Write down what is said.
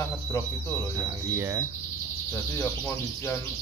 Ngedrop itu loh yang ini. Iya. Jadi ya pengondisian.